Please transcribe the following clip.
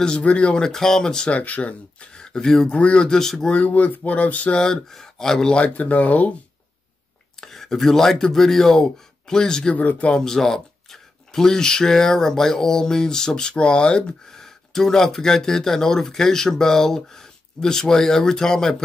This video in the comment section. If you agree or disagree with what I've said, I would like to know. If you like the video, please give it a thumbs up. Please share and by all means subscribe. Do not forget to hit that notification bell. This way, every time I put